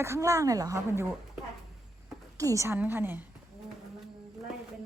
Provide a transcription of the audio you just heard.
ข้างล่างเลยเหรอคะคุณยุ กี่ชั้นคะเนี่ย มันไล่เป็น